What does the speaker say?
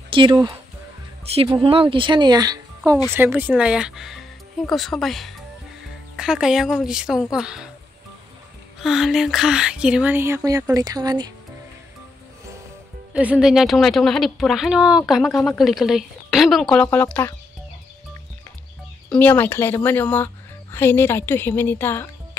Kiru. Sibu huma kisa ni ya. Kok bo sai buji laya. Iko sobai. Kha kaya kok kisa tong ko. Lengkha kirimani yakung yakwlwi thangani. Sindui naithok naithok na hadi pura haino kahama kahama kwlwi kwlwi. Beng kolok kolok ta. Miya mai khlai rwmani omo haini raitu himani ta.